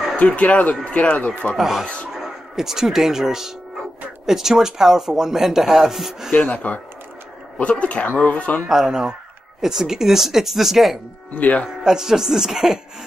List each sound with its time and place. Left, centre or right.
0.4 s speech: left
1.6 s speech: centre
6.3 s speech: left
7.8 s speech: left
8.6 s speech: centre
11.3 s speech: left
11.8 s speech: centre